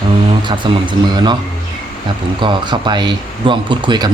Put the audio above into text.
อ๋อครับสม่ำเสมอเนาะ ครับผมก็เข้าไปร่วมพูดคุยกับ